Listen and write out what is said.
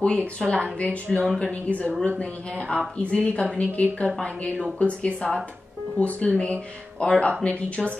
कोई extra language learn करने की ज़रूरत नहीं है। आप इजीली कम्युनिकेट कर पाएंगे लोकल्स के साथ हॉस्टल में और अपने टीचर्स।